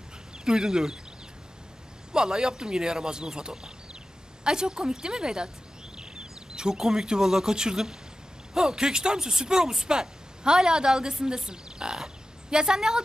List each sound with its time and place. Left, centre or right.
0.5 s speech: centre
2.1 s speech: centre